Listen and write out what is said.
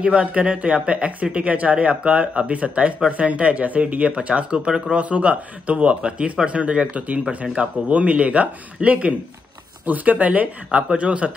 की बात करें तो यहाँ पे एक्स-सिटिक HRA आपका अभी 27% है, जैसे ही DA 50 के ऊपर क्रॉस होगा तो वो आपका 30% हो जाएगा, तो 3% का आपको वो मिलेगा। लेकिन उसके पहले आपका जो